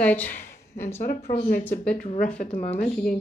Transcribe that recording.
And it's not a problem, it's a bit rough at the moment. We're going